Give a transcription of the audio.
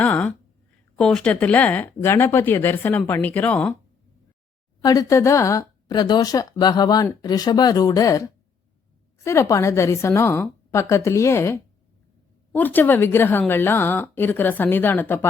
கோஷ்டத்தில் கணபதியை தரிசனம் பண்ணிக்கிறோம். அடுத்ததா பிரதோஷ பகவான் ரிஷபாரூடர் சிறப்பான தரிசனம். பக்கத்திலேயே உற்சவ விக்கிரகங்கள்லாம் இருக்கிற சன்னிதானத்தை.